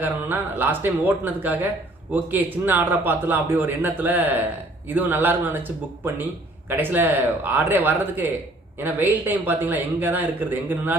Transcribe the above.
காரணம்னா last time ஓட்டுனதுக்காக okay சின்ன ஆர்டராக பார்த்துலாம் அப்படி ஒரு எண்ணத்தில் இதுவும் நல்லா இருக்கும்னு நினச்சி புக் பண்ணி கடைசியில் ஆர்டரே வர்றதுக்கு, ஏன்னா வெயில் டைம் பார்த்தீங்களா எங்கே தான் இருக்கிறது, எங்கே நின்னாலும்.